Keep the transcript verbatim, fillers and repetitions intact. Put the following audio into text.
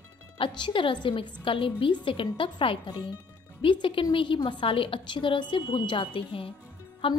अच्छी तरह से मिक्स कर लें। बीस सेकंड तक फ्राई करें। बीस सेकंड में ही मसाले अच्छी तरह से भुन जाते हैं। हमने।